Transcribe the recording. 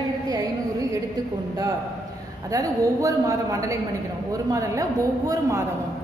2500 எடுத்துக்கொண்டார். அதாவது ஒவ்வொரு மாதம் அண்டர்லைன் பண்ணிக்கணும், ஒரு மாதம் இல்லை, ஒவ்வொரு மாதமும்.